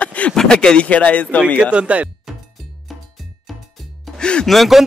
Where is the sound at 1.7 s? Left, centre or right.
Right.